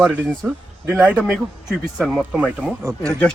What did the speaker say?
Designs. దీని item మీకు చూపిస్తాను మొత్తం ఐటమ్. జస్ట్.